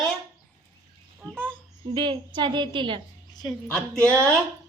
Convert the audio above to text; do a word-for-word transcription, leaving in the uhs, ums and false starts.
दे चहा दे तिला. आत्या.